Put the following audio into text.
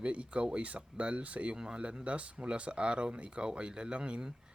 Ikaw ay sakdal sa iyong mga landas mula sa araw na ikaw ay lalangin.